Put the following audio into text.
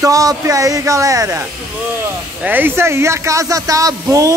Top aí, galera. É isso aí, a casa tá bom.